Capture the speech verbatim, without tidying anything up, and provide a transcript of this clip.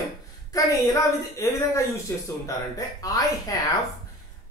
కానీ ఎలా ఏ విధంగా యూజ్ చేస్తూ ఉంటారంటే I have.